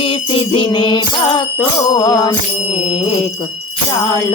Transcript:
સિદ્ધિને ભક્તો અનેક. ચાલો.